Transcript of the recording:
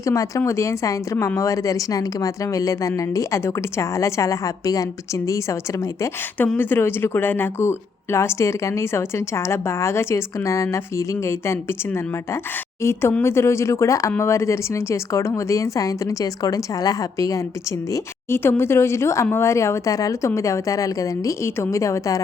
మాత్రం ఉదయం సాయంత్రం అమ్మవారి దర్శనానికి మాత్రం వెళ్ళేదాన్నండి. అదొకటి చాలా చాలా హ్యాపీగా అనిపించింది ఈ సంవత్సరం అయితే. 9 రోజులు కూడా నాకు లాస్ట్ ఇయర్ కన్నా ఈ సంవత్సరం చాలా బాగా చేసుకున్నానన్న ఫీలింగ్ అయితే అనిపించింది అనమాట. ఈ 9 రోజులు కూడా అమ్మవారి దర్శనం చేసుకోవడం, ఉదయం సాయంత్రం చేసుకోవడం చాలా హ్యాపీగా అనిపించింది. ఈ 9 రోజులు అమ్మవారి అవతారాలు 9 అవతారాలు కదండి. ఈ 9 అవతారాలు.